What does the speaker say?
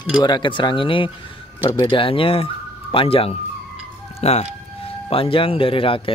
Dua raket serang ini perbedaannya panjang. Nah, panjang dari raket.